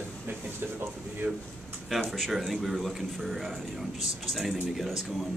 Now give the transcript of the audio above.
Make things difficult for BU. Yeah, for sure. I think we were looking for just anything to get us going.